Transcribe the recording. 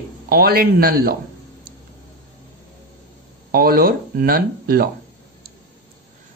All and none law, all or none law.